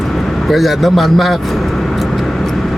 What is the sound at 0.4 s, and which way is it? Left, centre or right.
Speech, centre.